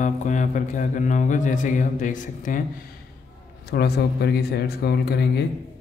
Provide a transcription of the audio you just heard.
आपको यहाँ पर क्या करना होगा, जैसे कि आप देख सकते हैं थोड़ा सा ऊपर की साइड स्क्रॉल करेंगे।